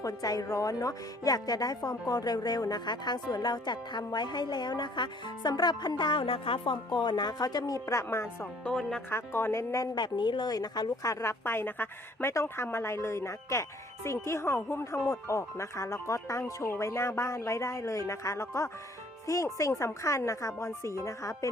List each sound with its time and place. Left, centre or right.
0.0 s speech: left
8.1 s speech: left
8.7 s speech: centre
9.0 s speech: left
9.9 s a woman's voice: left
11.0 s speech: left
12.3 s speech: left
15.1 s speech: left